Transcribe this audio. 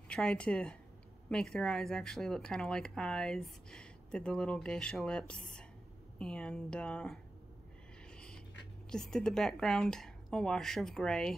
Tried to make their eyes actually look kind of like eyes. Did the little geisha lips, and just did the background a wash of gray.